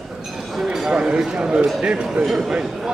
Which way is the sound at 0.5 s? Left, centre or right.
Centre.